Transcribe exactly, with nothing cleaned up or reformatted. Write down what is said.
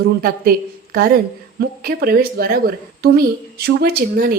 भरून टाकते, कारण मुख्य प्रवेशद्वारावर तुम्ही शुभचिन्हाने.